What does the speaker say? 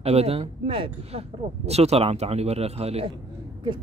ابدا؟ ما بي. روح. شو طالعه عم تعملي برا خالي؟ قلت.